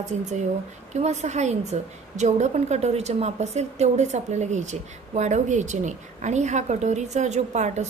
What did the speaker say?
Inch येवो किंवा 6 inch, जेवढं पण कटोरीचं माप असेल तेवढेच आपल्याला घ्यायचे, वाढव घ्यायचे नाही. आणि हा कटोरीचा जो पार्ट असतो.